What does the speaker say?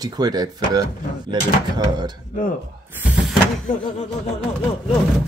Quid, Ed, for the leaded curd. Look. Look, look, look, look, look, look, look, look.